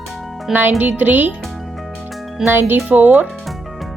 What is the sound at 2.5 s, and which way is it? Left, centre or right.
Speech, right.